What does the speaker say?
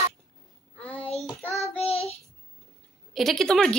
I তবে। এটা কি তোমার?